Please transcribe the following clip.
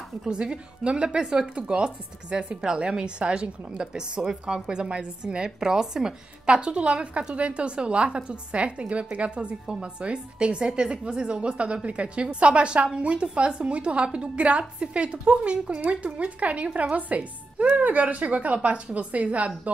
Inclusive, o nome da pessoa que tu gosta, se tu quiser assim pra ler a mensagem com o nome da pessoa e ficar uma coisa mais assim, né, próxima, tá tudo lá, vai ficar tudo aí no teu celular, tá tudo certo, ninguém vai pegar tuas informações. Tenho certeza que vocês vão gostar do aplicativo. Só baixar, muito fácil, muito rápido, grátis e feito por mim, com muito, muito carinho pra vocês. Agora chegou aquela parte que vocês adoram.